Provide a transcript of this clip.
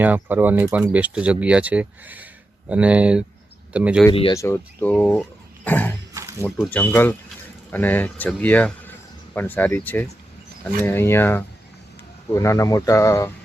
અહીંયા ફરવાની પણ બેસ્ટ જગ્યા છે અને તમે જોઈ રહ્યા છો તો મોટું જંગલ અને જગ્યા પણ સારી છે અને અહીંયા નાના મોટા.